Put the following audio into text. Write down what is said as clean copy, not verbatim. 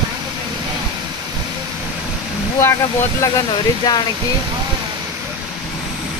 बुआ का बहुत लगन हो रही जान की।